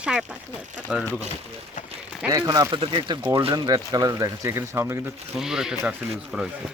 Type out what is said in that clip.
5,500 টাকা। এখন আপনাদেরকে একটা golden red colour দেখাচ্ছি। এখানে সামনে কিন্তু সুন্দর একটা টার্সেল ইউজ করা হয়েছে।